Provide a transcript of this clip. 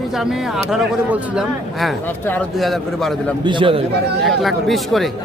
আমি 18 করে বলছিলাম, হ্যাঁ। লাস্টে আরো 2000 করে বাড়ে দিলাম, 20,000। 1 লাখ 20 করে।